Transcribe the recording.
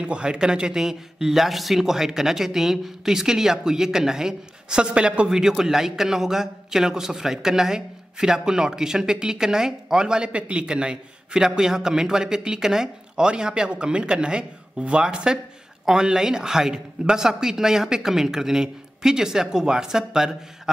को हाइड करना चाहते हैं, लास्ट सीन को हाइड करना चाहते हैं, तो इसके लिए आपको ये करना है। सबसे पहले आपको वीडियो को लाइक करना होगा, चैनल को सब्सक्राइब करना है, फिर आपको नोटिफिकेशन पे क्लिक करना है, ऑल वाले पे क्लिक करना है, फिर आपको यहाँ कमेंट वाले पे क्लिक करना है और यहाँ पे आपको कमेंट करना है WhatsApp online hide. बस आपको इतना यहाँ पे कमेंट कर देना है। फिर जैसे आपको व्हाट्सएप पर